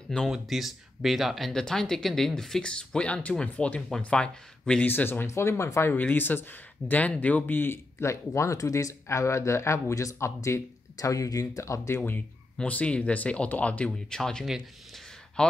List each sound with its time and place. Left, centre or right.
0.3 s speech: centre
1.5 s speech: centre
4.8 s speech: left
5.2 s speech: left
6.1 s speech: left
6.9 s speech: left
8.0 s speech: left
11.1 s speech: left
12.6 s speech: left
14.1 s speech: centre